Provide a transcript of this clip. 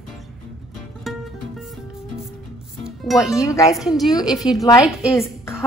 What you guys can do if you'd like is